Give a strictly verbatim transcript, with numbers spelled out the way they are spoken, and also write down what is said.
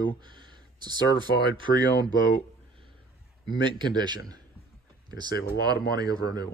It's a certified pre-owned boat, mint condition. Gonna save a lot of money over a new one.